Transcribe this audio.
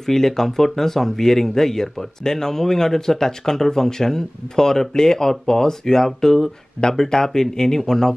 Feel a comfortness on wearing the earbuds. Then now moving on, it's a touch control function. For a play or pause, you have to double tap in any one of